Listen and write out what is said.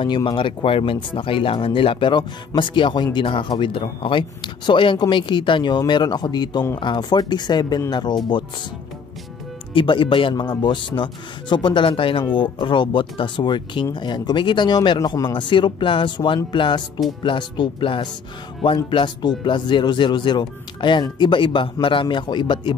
Yung mga requirements na kailangan nila. Pero maski ako hindi nakaka-withdraw. Okay? So ayan, kung makikita nyo, meron ako ditong 47 na robots. Iba-iba yan mga boss, no? So punta lang tayo ng robot, tas working. Ayan, kung makikita nyo, meron akong mga 0 plus, 1 plus, 2 plus, 2 plus, 1 plus, 2 plus, 0, 0, 0. Ayan, iba-iba. Marami ako iba't iba.